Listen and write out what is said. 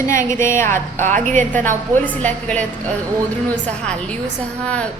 ಆಗಿದೆ ಆಗಿದೆ ಅಂತ ನಾವು ಪೊಲೀಸ್ ಇಲಾಖೆಗಳ ಹೋದ್ರೂ ಸಹ ಅಲ್ಲಿಯೂ ಸಹ.